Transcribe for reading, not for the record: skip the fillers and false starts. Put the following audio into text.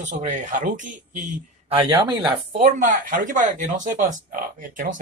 Sobre Haruki y Ayame y la forma. Haruki, para que no sepas, el que no sepa.